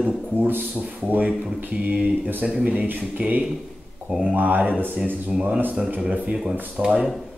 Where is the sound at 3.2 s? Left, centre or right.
Right.